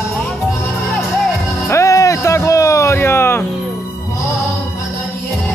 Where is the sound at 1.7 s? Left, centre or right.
Left.